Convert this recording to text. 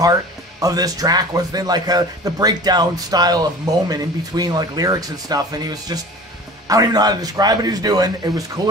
Part of this track was then like the breakdown style of moment in between like lyrics and stuff, and he was just, I don't even know how to describe what he was doing. It was cooler.